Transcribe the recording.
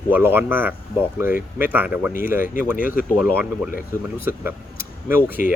หัวร้อนมากบอกเลยไม่ต่างจากวันนี้เลยเนี่ยวันนี้ก็คือตัวร้อนไปหมดเลยคือมันรู้สึกแบบไม่โอเค